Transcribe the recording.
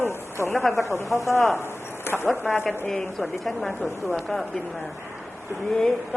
ของนครปฐมเขาก็ขับรถมากันเอง ส่วนดิฉันมาส่วนตัวก็บินมา ทีนี้